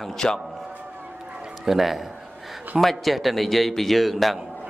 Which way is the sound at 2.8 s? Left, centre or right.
Centre.